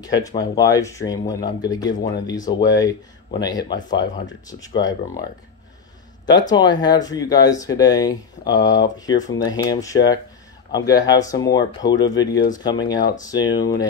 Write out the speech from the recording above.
Catch my live stream when I'm going to give one of these away when I hit my 500 subscriber mark. That's all I had for you guys today here from the Ham Shack. I'm going to have some more POTA videos coming out soon.